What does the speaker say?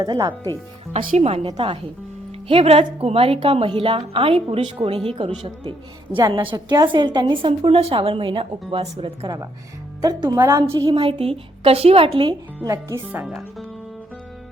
लाभते अशी मान्यता आहे. हे व्रत कुमारिका महिला आणि पुरुष कोणीही करू शकते. ज्यांना शक्य असेल त्यांनी संपूर्ण श्रावण महिना उपवास व्रत करावा. तर तुम्हाला आमची ही माहिती कशी वाटली नक्कीच सांगा.